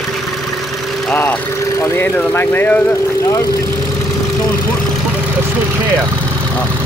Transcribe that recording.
Ah, on the end of the magneto, is it? No, someone put a switch here. Oh.